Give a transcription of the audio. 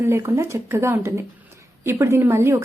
లేకుండా చక్కగా ఉంటుంది. ఇప్పుడు దీన్ని మళ్ళీ.